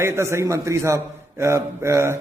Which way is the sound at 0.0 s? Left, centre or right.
Right.